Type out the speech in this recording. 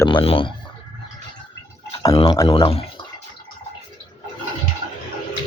Laman mo. Ano nang ano nang.